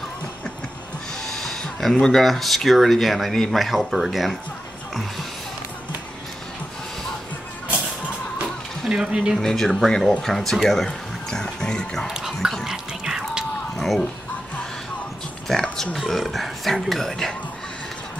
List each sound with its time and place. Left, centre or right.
1.2 s a sound: centre
2.2 s speech: centre
8.8 s speech: centre
9.4 s speech: centre
12.1 s speech: centre
12.6 s music: centre
13.7 s a sound: centre
15.6 s speech: centre
16.0 s speech: centre